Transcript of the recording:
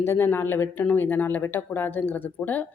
எந்தெந்த நாளில் வெட்டணும், எந்த நாளில் வெட்டக்கூடாதுங்கிறது கூட.